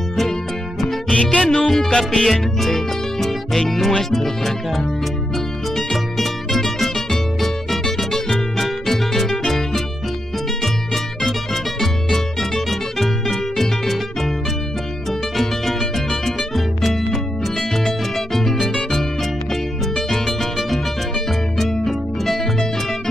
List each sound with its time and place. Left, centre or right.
0.7 s music: centre
1.1 s music: left
1.5 s speech: centre
1.9 s music: left
2.6 s music: centre
4.1 s speech: centre
5.8 s music: centre
11.2 s music: centre
15.3 s music: centre
20.1 s music: centre